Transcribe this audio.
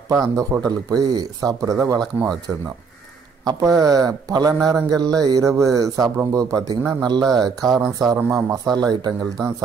அந்த ஹோட்டலுக்கு போய் சாப்பிட்றத வழக்கமாக வச்சுருந்தோம். அப்போ பல நேரங்களில் இரவு சாப்பிடும்போது பார்த்திங்கன்னா நல்ல காரம் சாரமாக மசாலா ஐட்டங்கள் தான்.